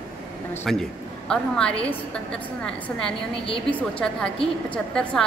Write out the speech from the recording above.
हाँ जी। और हमारे स्वतंत्र सेनानियों ने ये भी सोचा था कि 75 साल।